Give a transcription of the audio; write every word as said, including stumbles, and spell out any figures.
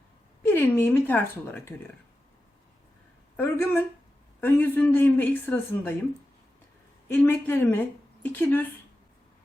Bir ilmeğimi ters olarak örüyorum. Örgümün ön yüzündeyim ve ilk sırasındayım. İlmeklerimi iki düz,